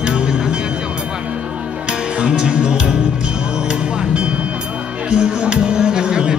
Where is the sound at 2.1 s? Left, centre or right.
Right.